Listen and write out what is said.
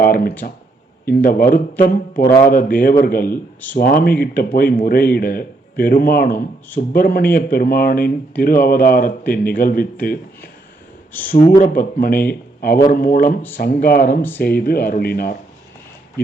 ஆரம்பித்தான். இந்த வருத்தம் பொறாத தேவர்கள் சுவாமி கிட்ட போய் முறையிட பெருமானும் சுப்பிரமணிய பெருமானின் திரு அவதாரத்தை நிகழ்வித்து சூரபத்மனை அவர் மூலம் சங்காரம் செய்து அருளினார்.